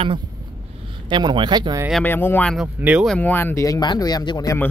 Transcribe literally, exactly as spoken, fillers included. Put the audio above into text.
Không? Em còn hỏi khách là em em có ngoan không? Nếu em ngoan thì anh bán cho em, chứ còn em mà.